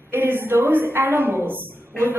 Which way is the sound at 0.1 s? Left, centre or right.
Right.